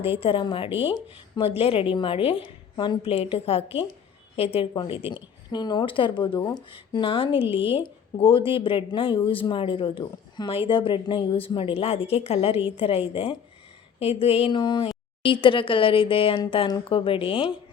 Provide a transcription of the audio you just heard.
ಅದೇ ಥರ ಮಾಡಿ ಮೊದಲೇ ರೆಡಿ ಮಾಡಿ ಒಂದು ಪ್ಲೇಟಿಗೆ ಹಾಕಿ ಎತ್ತಿಟ್ಕೊಂಡಿದ್ದೀನಿ. ನೀವು ನೋಡ್ತಾ ಇರ್ಬೋದು, ನಾನಿಲ್ಲಿ ಗೋಧಿ ಬ್ರೆಡ್ನ ಯೂಸ್ ಮಾಡಿರೋದು, ಮೈದಾ ಬ್ರೆಡ್ನ ಯೂಸ್ ಮಾಡಿಲ್ಲ. ಅದಕ್ಕೆ ಕಲರ್ ಈ ಥರ ಇದೆ. ಇದು ಏನು ಈ ಥರ ಕಲರ್ ಇದೆ ಅಂತ ಅಂದ್ಕೋಬೇಡಿ.